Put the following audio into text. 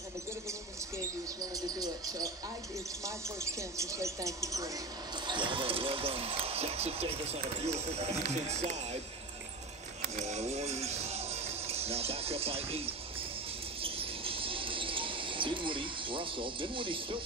And the good of the women's game, he was willing to do it. So it's my first chance to say thank you to him. Bravo, well done. Jackson Davis on a beautiful pass inside. And the Warriors now back up by 8. Dinwiddie, Russell. Dinwiddie still.